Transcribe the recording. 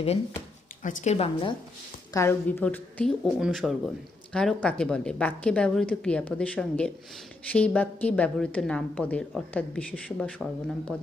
আজকের বাংলা কারক বিভক্তি ও অনুসর্গ। কারক কাকে বলে? বাক্যে ব্যবহৃত ক্রিয়াপদের সঙ্গে সেই বাক্যে ব্যবহৃত নামপদের অর্থাৎ বিশেষ্য বা সর্বনাম পদের।